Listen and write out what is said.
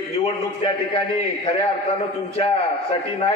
निवडणूक त्या ठिकाणी खऱ्या अर्थानं तुमच्यासाठी नाही.